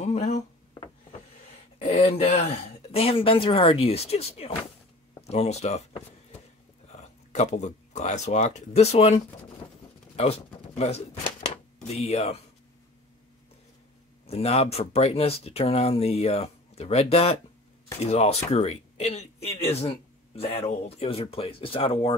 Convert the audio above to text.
Them now. And they haven't been through hard use. Just, you know, normal stuff. A couple of glass walked. This one, I was the knob for brightness to turn on the red dot is all screwy. It isn't that old. It was replaced. It's out of warranty.